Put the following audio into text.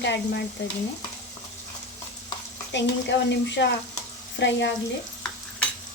Add ಮಾಡ್ತಾಯಿದ್ದೀನಿ. ತೆಂಗಿನಕಾಯಿ ಒಂದು ನಿಮಿಷ ಫ್ರೈ ಆಗಲಿ.